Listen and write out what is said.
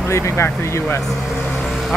Leaving back to the US.